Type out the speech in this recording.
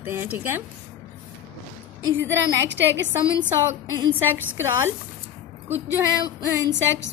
हैं, ठीक है। इसी तरह नेक्स्ट है कि सम इंसेक्ट्स क्राल, कुछ जो है इंसेक्ट्स।